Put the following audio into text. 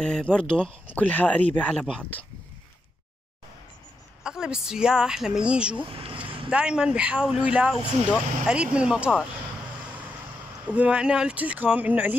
برضو كلها قريبة على بعض. أغلب السياح لما يجوا دائما بيحاولوا يلاقوا فندق قريب من المطار، وبما أنا قلت لكم إنه.